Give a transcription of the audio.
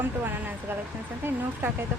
To one collections. అంటే new stock అయితే.